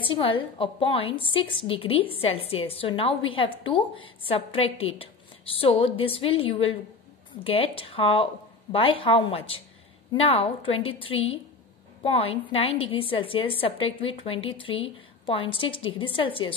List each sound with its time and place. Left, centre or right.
0.0 s a woman's voice: left